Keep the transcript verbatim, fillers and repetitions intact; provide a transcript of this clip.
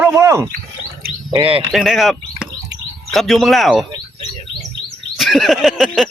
ลงลง เอ้ย จังไดครับ ครับอยู่เมืองลาว